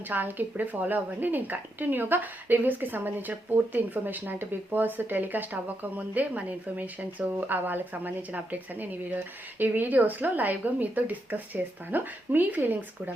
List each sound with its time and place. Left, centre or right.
0.1 s a woman's voice: right